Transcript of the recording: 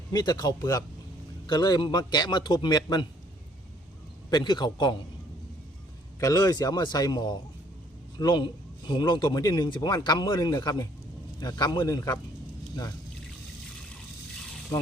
มีแต่ข้าวเปลือก ก็เลยมาแกะมาทุบเม็ดมัน เป็นคือข้าวกล้อง ก็เลยสิเอามาใส่หม้อ ลงหุงลงต้มเหมือนที่หนึ่งสิประมาณกำมือหนึ่งนะครับนี่ นะกำมือหนึ่งครับ นะ ลอง